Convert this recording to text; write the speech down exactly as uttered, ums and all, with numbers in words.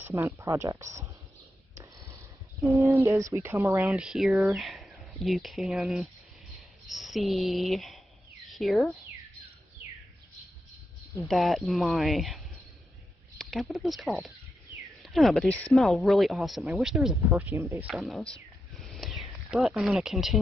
Cement projects. And as we come around here, you can see here that my, God, what are those called? I don't know, but they smell really awesome. I wish there was a perfume based on those. But I'm gonna continue.